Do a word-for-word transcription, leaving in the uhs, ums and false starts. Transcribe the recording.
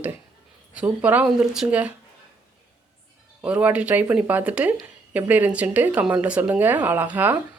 சூப்பராக வந்துருச்சுங்க. ஒரு வாட்டி ட்ரை பண்ணி பார்த்துட்டு எப்படி இருந்துச்சுன்ட்டு கமெண்ட்டில் சொல்லுங்கள். அழகாக.